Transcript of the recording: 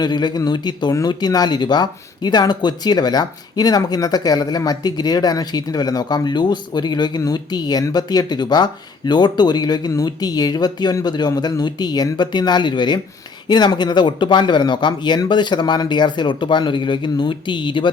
ഒരു കിലോയ്ക്ക് 194 രൂപ. ഇതാണ് കൊച്ചിയിലെ വില. ഇനി നമുക്ക് ഇന്നത്തെ കേരളത്തിലെ മറ്റ് ഗ്രേഡ് ആൻഡ് ഷീറ്റിന്റെ വില നോക്കാം. ലൂസ് ഒരു കിലോയ്ക്ക് 188 രൂപ. ലോട്ട് ഒരു കിലോയ്ക്ക് 179 രൂപ മുതൽ 184 രൂപ വരെ. ഇനി നമുക്ക് ഇന്നത്തെ ഒട്ടുപാലിന്റെ വില നോക്കാം. 80% DRCയിൽ ഒട്ടുപാലിന് ഒരു കിലോയ്ക്ക് നൂറ്റി